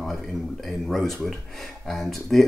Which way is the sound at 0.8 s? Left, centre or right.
Centre.